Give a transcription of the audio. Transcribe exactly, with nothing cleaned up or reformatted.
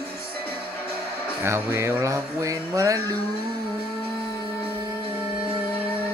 I will love win but I lose.